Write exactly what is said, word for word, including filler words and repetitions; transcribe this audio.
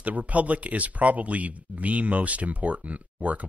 The Republic is probably the most important work of